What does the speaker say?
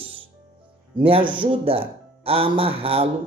Me ajuda a amarrá-lo.